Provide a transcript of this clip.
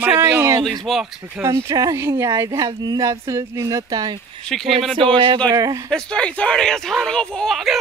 Might be on all these walks because I'm trying. Yeah, I have absolutely no time. She came in the door. She's like, "It's 3:30. It's time to go for a walk. Get